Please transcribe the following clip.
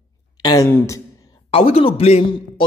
And are we going to blame